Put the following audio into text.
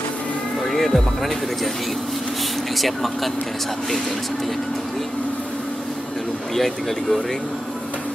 Oh, ini ada makanan yang udah jadi gitu, yang siap makan kayak sate, itu ada sate yakitori, ada lumpia yang tinggal digoreng.